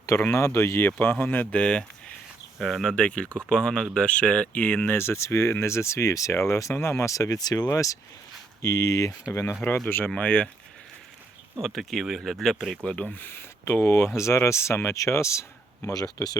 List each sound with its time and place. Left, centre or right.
0.3 s speech: left
0.9 s speech: left
2.6 s speech: centre
2.8 s speech: centre
4.9 s speech: left
7.7 s speech: left
9.3 s speech: left
10.2 s speech: centre
11.6 s speech: centre
12.8 s speech: centre
13.1 s speech: left
15.9 s speech: left